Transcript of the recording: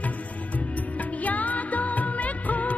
यादों में खो।